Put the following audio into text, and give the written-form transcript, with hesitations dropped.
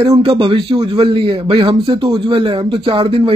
रहे उनका भविष्य उज्जवल नहीं है। भाई हमसे तो उज्जवल है, हम तो 4 दिन।